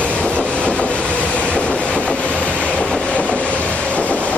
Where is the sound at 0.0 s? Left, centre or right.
Left.